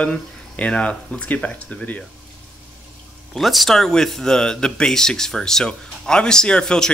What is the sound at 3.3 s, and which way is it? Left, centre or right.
A man's voice, centre.